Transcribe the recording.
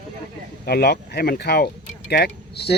เราล็อกให้มันเข้าแก๊ก